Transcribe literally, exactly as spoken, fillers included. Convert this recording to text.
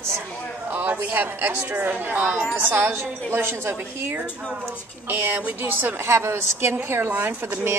Uh, we have extra uh, massage lotions over here, and we do some have a skincare line for the men.